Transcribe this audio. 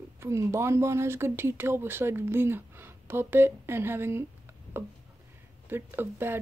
Bonbon has good detail besides being a puppet and having a bit of bad